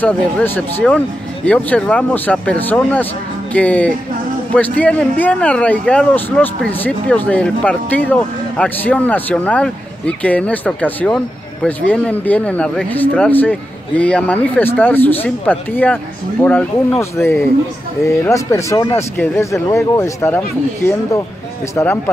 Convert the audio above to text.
De recepción y observamos a personas que pues tienen bien arraigados los principios del Partido Acción Nacional y que en esta ocasión pues vienen a registrarse y a manifestar su simpatía por algunos de las personas que desde luego estarán fungiendo, estarán.